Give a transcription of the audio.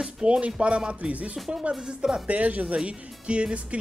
Respondem para a matriz. Isso foi uma das estratégias aí que eles criaram.